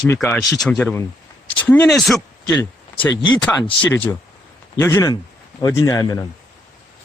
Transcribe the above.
안녕하십니까 시청자 여러분. 천년의 숲길 제2탄 시리즈. 여기는 어디냐 하면은